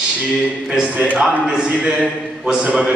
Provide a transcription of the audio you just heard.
Și peste ani de zile o să vă